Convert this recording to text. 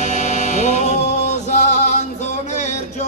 Sos anzones.